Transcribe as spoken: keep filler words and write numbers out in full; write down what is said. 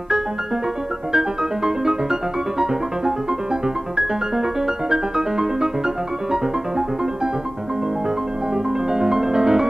(no speech)